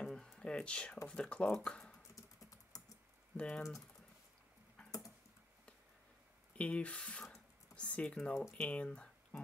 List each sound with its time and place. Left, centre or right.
0.0 s a sound: centre
0.4 s speech: centre
2.1 s typing: left
3.3 s speech: centre
6.5 s speech: left